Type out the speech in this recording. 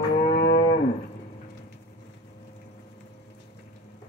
(no speech)